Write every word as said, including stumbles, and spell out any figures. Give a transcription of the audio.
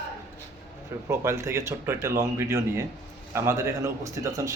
Profile থেকে ছোট্ট একটা লং ভিডিও নিয়ে। আমাদের এখানে উপস্থিত আছেন।